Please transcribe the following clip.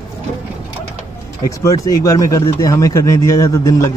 Experts एक बार में कर देते हैं, हमें करने दिया जाए तो दिन लग।